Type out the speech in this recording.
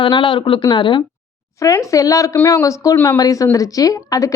அதனால் அவர் குலுக்குனாரு. ஃப்ரெண்ட்ஸ் எல்லாருக்குமே அவங்க ஸ்கூல் மெமரிஸ் வந்துருச்சு. அதுக்கு.